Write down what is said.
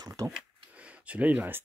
tout le temps. Celui-là, il va rester.